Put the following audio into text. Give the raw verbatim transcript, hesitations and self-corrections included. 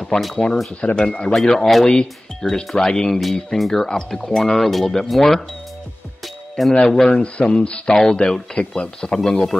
The front corner, so instead of a regular ollie, you're just dragging the finger up the corner a little bit more. And then I learned some stalled out kickflips. So if I'm going over